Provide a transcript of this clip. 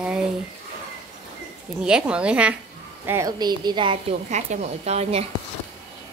Đây, nhìn ghét mọi người ha. Đây Út đi ra chuồng khác cho mọi người coi nha.